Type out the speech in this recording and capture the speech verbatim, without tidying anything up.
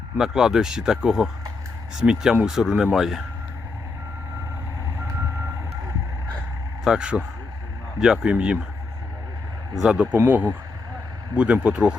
На кладовищі такого сміття, мусору немає. Так що дякуємо їм за допомогу. Будемо потроху.